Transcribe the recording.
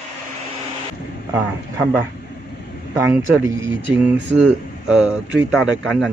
啊，看吧，当这里已经是最大的感染。